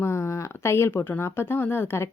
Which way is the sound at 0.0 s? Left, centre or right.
Left.